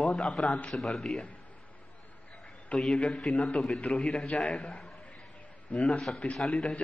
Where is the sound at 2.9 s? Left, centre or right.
Left.